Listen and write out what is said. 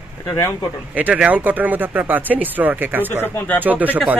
এটা rayon cotton. এটা round কটনের মধ্যে আপনারা পাচ্ছেন স্টোন ওয়ার্কের কাজ করা। 1450। 1450।